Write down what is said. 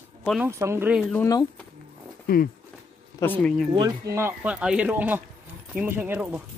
Kono sangre lunaw. Tasmanian. Wolf nga, ay iro nga. Himo siyang iro ba?